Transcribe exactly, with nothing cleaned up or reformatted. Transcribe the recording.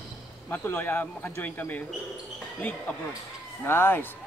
Matuloy, ah, maka-join kami league abroad. Nice.